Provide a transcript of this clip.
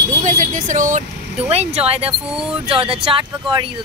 Do visit this road, do enjoy the foods or the chaat pakoris.